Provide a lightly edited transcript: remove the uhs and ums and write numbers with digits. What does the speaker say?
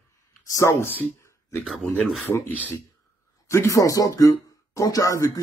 Ça aussi, les Gabonais le font ici. Ce qui fait en sorte que quand tu as vécu